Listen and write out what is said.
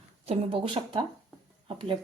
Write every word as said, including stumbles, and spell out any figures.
तुम्ही बघू शकता आपल्या.